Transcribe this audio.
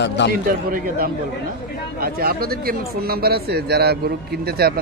দাম। 3টার পরে গিয়ে দাম বলবে না। আচ্ছা, আপনাদের কি এমনি ফোন নাম্বার আছে যারা গরু কিনতে চায়? আপনার?